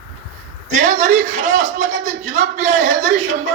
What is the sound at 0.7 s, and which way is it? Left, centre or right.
A man's voice, right.